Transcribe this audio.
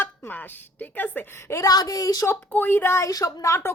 মাস, ঠিক আছে? এর আগে এইসব কইরা, এইসব নাটক।